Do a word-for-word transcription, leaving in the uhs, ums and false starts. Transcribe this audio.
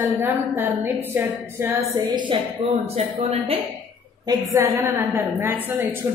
షల్గం, turnip, shut ష సే షట్కోన్. షట్కోన్ అంటే hexagon అని అంటారు, మ్యాథ్స్లో నేర్చుకుంటారు.